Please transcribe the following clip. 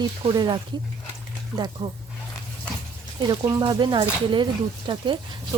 করে রাখি। দেখো এরকমভাবে নারকেলের দুধটাকে।